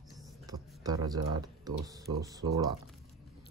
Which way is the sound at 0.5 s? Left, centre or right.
Centre.